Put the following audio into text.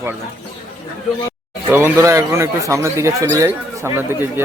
পারবেন। তো বন্ধুরা, এখন একটু সামনের দিকে চলে যাই, সামনের দিকে গিয়ে।